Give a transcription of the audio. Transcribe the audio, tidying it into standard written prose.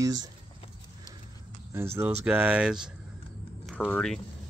There's those guys. Pretty.